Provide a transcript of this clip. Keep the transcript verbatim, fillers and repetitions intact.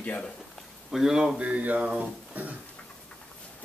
Together. Well, you know, the, uh,